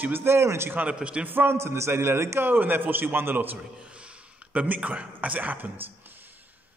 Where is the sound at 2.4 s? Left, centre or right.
Right.